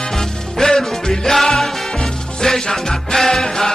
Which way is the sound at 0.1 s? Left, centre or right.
Centre.